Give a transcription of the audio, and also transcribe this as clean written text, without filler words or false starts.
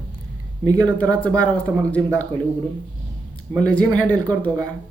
मी गेलो तर रातचं 12 वाजता मला जिम दाखवले उघडून. म्हणलं, जिम हँडल करतो का?